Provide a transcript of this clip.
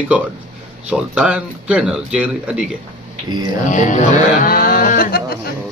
Lingkod, Sultan Colonel Jerry Adigue. Yeah. Thank you, sir.